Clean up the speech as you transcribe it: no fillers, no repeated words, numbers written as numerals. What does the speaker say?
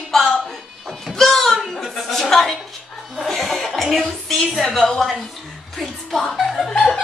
Boom! Strike! And who sees her but one Prince Parker.